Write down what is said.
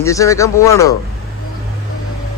Injection വെക്കാൻ പോവാണോ?